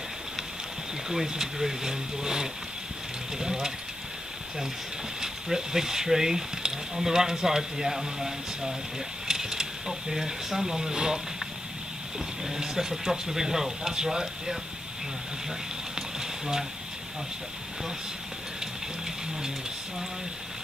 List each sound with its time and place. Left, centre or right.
1.0 s speech: centre
5.2 s speech: centre
12.4 s speech: centre
15.9 s horse: centre